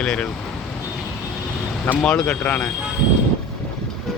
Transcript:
நம்ம ஆளு கட்டுறானே.